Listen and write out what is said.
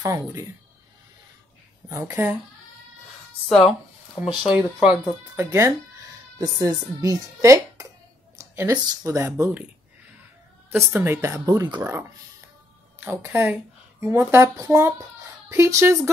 Fun with it. Okay. So, I'm going to show you the product again. This is BeThicc. And this is for that booty. Just to make that booty grow. Okay. You want that plump peaches?